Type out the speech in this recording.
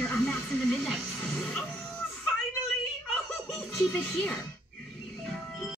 Of Max and the Midnight. Oh, finally! Oh! Keep it here.